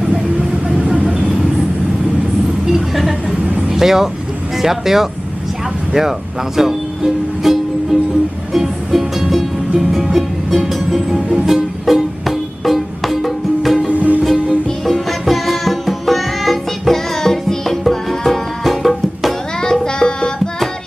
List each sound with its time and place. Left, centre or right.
2.7 s vehicle: centre
3.4 s vehicle: right
3.7 s speech: centre
5.9 s music: centre
11.2 s speech: centre
11.8 s music: centre
13.9 s music: right
14.9 s music: centre
19.6 s music: centre